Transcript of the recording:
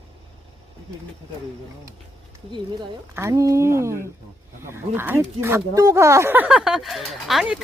이게 1m짜리 이거는. 이게 2m요? 아니, 문이 아니, 각도가. 아니,